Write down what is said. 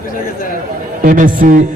MSc.